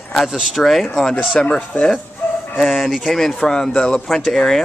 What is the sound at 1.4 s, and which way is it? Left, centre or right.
Speech, centre.